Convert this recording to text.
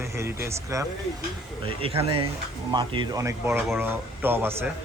Heritage craft, এখানে মাটির অনেক বড় বড় টব আছে।